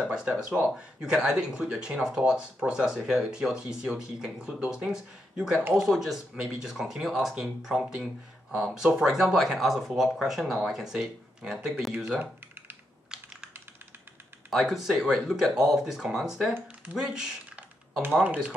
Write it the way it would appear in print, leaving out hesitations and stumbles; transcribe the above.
Step by step as well. You can either include your chain of thoughts, process here, your TOT, COT, you can include those things. You can also just maybe just continue asking, prompting. So for example, I can ask a follow-up question now. I can say, and take the user. I could say, wait, look at all of these commands there. Which among these